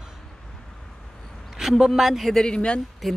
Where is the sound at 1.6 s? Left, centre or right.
Centre.